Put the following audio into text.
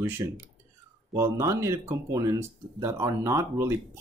Well, non-native components that are not really